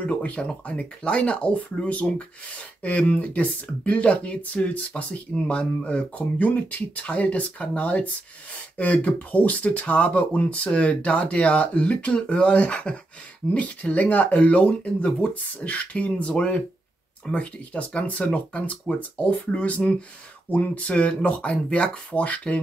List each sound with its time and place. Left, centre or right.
0.0 s speech: left